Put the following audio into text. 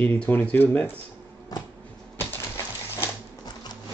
PD22 with Mets.